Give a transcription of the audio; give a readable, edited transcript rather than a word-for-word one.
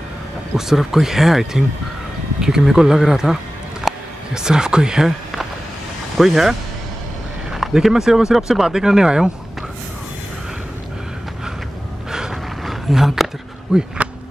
उस तरफ कोई है I think, क्योंकि मेरे को लग रहा था इस तरफ कोई है। कोई है? देखिए मैं सिर्फ और सिर्फ आपसे बातें करने आया हूँ। यहाँ की तरफ।